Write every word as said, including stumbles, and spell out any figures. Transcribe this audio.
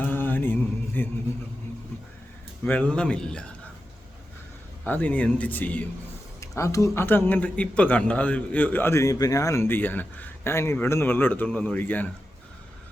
ഞാനിന്നെന്നും വെള്ളമില്ല. അതിനി എന്ത് ചെയ്യും? അത് അതങ്ങനെ ഇപ്പം കണ്ട അത് അതിനിപ്പം ഞാൻ എന്ത് ചെയ്യാനാ? ഞാൻ ഇനി ഇവിടെ നിന്ന് വെള്ളം എടുത്തോണ്ട് വന്ന് ഒഴിക്കാനാ?